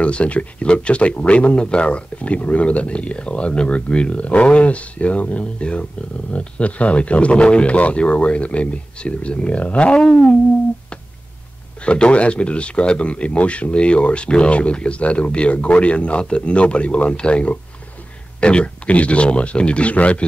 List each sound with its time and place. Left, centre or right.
0.0 s speech: left
11.8 s speech: left